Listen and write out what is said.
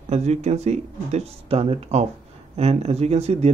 As you can see, this turn it off, and as you can see there